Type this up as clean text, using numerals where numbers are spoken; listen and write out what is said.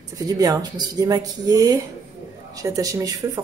Ça fait du bien, je me suis démaquillée, j'ai attaché mes cheveux.